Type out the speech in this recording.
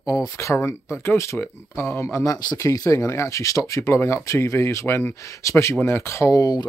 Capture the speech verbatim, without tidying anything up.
of current that goes to it, um, and that's the key thing. And it actually stops you blowing up T Vs when, especially when they're cold.